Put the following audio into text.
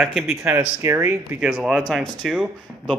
That can be kind of scary because a lot of times too, they'll